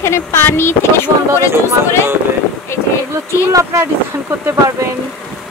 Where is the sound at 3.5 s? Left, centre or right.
Right.